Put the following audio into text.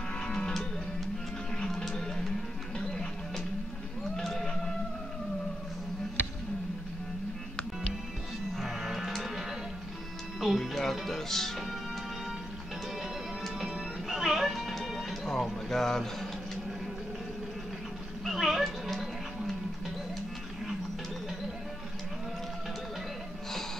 Alright. We got this. Oh my god.